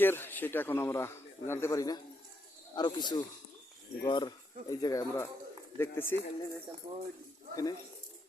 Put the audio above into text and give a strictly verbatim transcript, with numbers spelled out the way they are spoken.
সেটা এখন আমরা জানতে পারি না। আরো কিছু ঘর এই জায়গায় আমরা দেখতেছি এখানে।